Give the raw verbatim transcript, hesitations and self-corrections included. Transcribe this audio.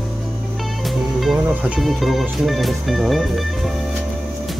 이거 하나 가지고 들어가시면 되겠습니다.